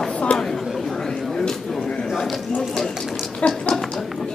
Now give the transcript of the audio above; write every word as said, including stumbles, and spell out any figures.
Sorry.